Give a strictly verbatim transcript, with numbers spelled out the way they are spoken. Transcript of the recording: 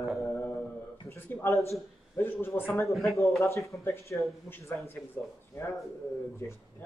W tym wszystkim, ale czy będziesz używał samego tego raczej w kontekście musisz zainicjalizować, nie? E, Gdzieś tam, nie?